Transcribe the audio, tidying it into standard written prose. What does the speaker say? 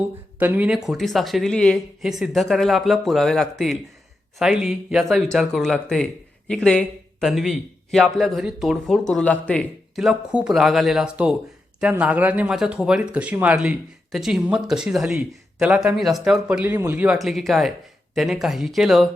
तन्वीने खोटी साक्ष दिली आहे हे सिद्ध करायला आपला पुरावे लागतील. सायली याचा विचार करू लागते. इकडे तन्वी ही आपल्या घरी तोडफोड करू लागते. तिला खूप राग आलेला असतो. त्या नागराजने माझ्या थोबाडीत कशी मारली, त्याची हिंमत कशी झाली, त्याला का मी रस्त्यावर पडलेली मुलगी वाटली की काय? त्याने काही केलं.